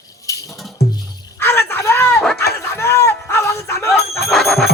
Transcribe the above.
Array சாமி, array சாமி, வாங்க சாமி, வாங்க சாமி.